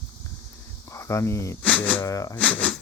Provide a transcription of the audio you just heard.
과감히 버려야 할 때가 있습니다.